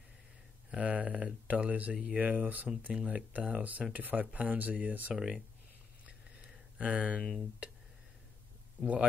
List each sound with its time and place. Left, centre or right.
0.7 s speech: right
2.9 s speech: centre
5.1 s speech: centre
6.0 s a sound: right
7.2 s speech: centre